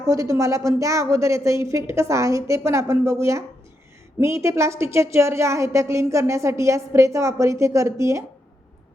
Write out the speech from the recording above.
दाखवते तुम्हाला, पण त्या अगोदर याचा इफेक्ट कसा आहे ते पण आपण बघूया. मी इथे प्लास्टिकच्या चेअर ज्या आहेत त्या क्लीन करण्यासाठी या स्प्रेचा वापर इथे करते आहे.